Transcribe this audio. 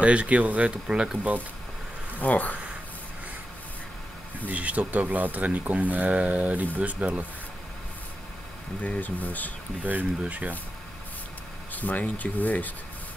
Deze kerel reed op een lekke band. Och. Dus die stopte ook later en die kon die bus bellen. De bezembus. De bezembus, ja. Is er maar eentje geweest.